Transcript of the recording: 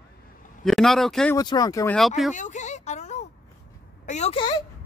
You're not okay? What's wrong? Can we help you? Are we okay? I don't know. Are you okay?